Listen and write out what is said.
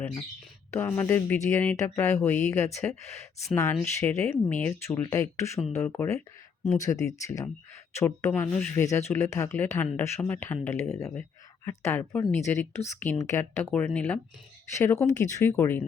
না। তো আমাদের বিরিয়ানিটা প্রায় হয়েই গেছে। স্নান সেরে মেয়ের চুলটা একটু সুন্দর করে মুছে দিচ্ছিলাম। ছোট্ট মানুষ ভেজা চুলে থাকলে ঠান্ডার সময় ঠান্ডা লেগে যাবে। আর তারপর নিজের একটু স্কিন কেয়ারটা করে নিলাম। সেরকম কিছুই করি না।